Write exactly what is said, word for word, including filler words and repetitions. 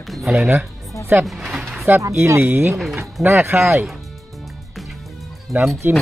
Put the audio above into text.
อะไรนะแซบแซบอีหลี หน้าค่าย น้ำจิ้ม